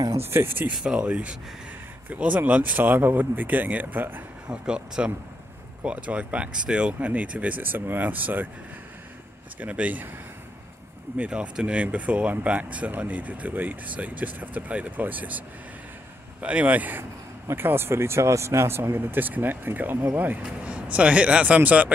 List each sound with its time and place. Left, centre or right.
0.1 s speech: right
0.8 s speech: right
4.5 s speech: centre
9.6 s speech: right
11.1 s speech: centre
17.5 s speech: right
20.6 s speech: right